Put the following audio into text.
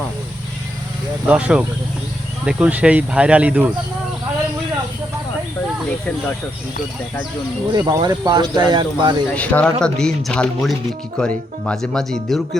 দর্শক দেখুন সেই ভাইরাল ইঁদুর। দেখছেন দর্শক, ইঁদুর দেখার জন্য ওরে বাবারে, পাঁচটায় একবারে। সারাটা দিন ঝালমুড়ি বিক্রি করে, মাঝে মাঝে ইঁদুরকে।